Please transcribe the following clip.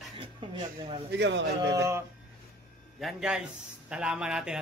Umiyak si Marlo. Bigyan mo kay Bebe. Yan guys, nalaman natin.